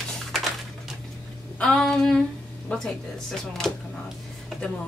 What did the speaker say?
We'll take this. This one wants to come out. The moon.